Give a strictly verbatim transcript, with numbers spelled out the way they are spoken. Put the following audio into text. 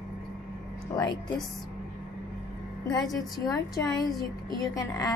like this. Guys, it's your choice. You, you can add.